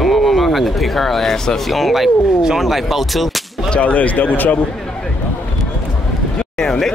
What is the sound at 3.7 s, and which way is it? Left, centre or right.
Speech, left.